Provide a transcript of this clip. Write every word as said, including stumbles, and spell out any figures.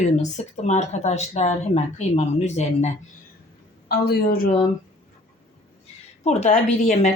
Suyunu sıktım arkadaşlar. Hemen kıymamın üzerine alıyorum. Burada bir yemek